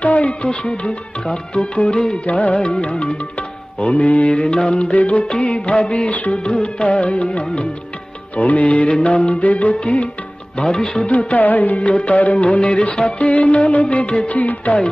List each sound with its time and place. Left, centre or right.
0.0 s music: left
2.2 s music: left
4.4 s music: left
6.1 s music: left
6.4 s music: left
10.6 s music: centre
11.1 s music: left
14.3 s music: left